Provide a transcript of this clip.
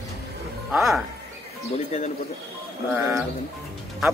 भोलि त्यहाँ जानुपर्छ।